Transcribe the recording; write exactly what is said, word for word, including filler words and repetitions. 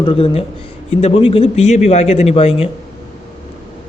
இருக்குதுங்க. இந்த பூமிக்கு வந்து பிஏபி வாய்க்கால் தண்ணி பாயுங்க.